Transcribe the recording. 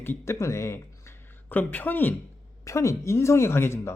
있기 때문에 그럼 편인, 인성이 강해진다.